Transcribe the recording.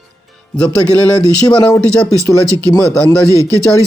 जप्त केलेल्या देशी बनावटीच्या पिस्तुलाची किंमत अंदाजे 41.